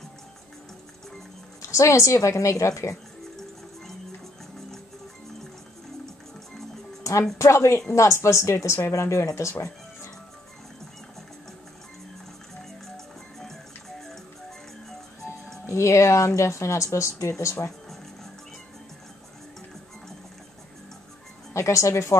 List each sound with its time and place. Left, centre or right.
1.6 s speech: left
7.0 s music: left
7.3 s speech: left
12.8 s music: centre
15.6 s speech: left
21.5 s speech: left